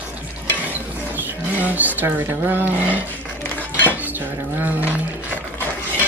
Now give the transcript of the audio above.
Just stir it around, stir it around.